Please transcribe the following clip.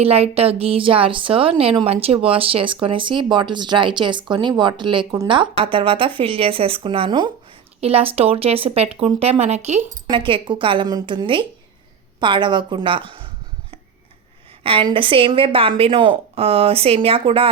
Light గీ jars నేను మంచి wash చేసుకొనేసి bottles dry చేసుకొని వాటర్ లేకుండా ఆ తర్వాత ఫిల్ చేసేసుకున్నాను. ఇలా స్టోర్ చేసి పెట్టుకుంటే మనకి ఎక్కువ కాలం ఉంటుంది పాడవకుండా. And same way Bambino సేమియా కూడా.